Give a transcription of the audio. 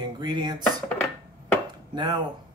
Ingredients. Now